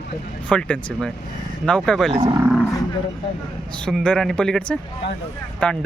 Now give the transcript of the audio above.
फलटणचं. मग नाव काय बैलाचं? सुंदर. आणि पलीकडचं? तांडव.